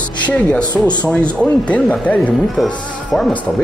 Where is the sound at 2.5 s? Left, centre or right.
Centre.